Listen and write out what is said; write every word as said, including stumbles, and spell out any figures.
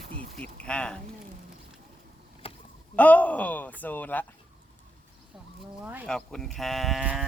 สี่สิบค่ะ ร้อยหนึ่ง โอ้โซละ สองร้อย ขอบคุณค่ะ